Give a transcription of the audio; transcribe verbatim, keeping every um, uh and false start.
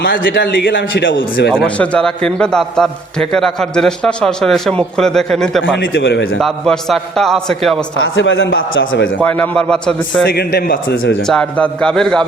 আমার যেটা লিগেল আমি সেটা বলতেছি ভাইজান। অবশ্যই যারা কিনবে দাঁত তার ঢেকে রাখার জিনিস না, সরাসরি এসে মুখ খুলে দেখে নিতে পারবে। হ্যাঁ, নিতে পারে ভাইজান। দাঁত বয়স চারটা আছে, কি অবস্থা? আছে ভাইজান, বাচ্চা আছে ভাইজান। কয় নাম্বার বাচ্চা দিচ্ছে? সেকেন্ড টাইম বাচ্চা দিচ্ছে ভাইজান। চার দাঁত গাভীর।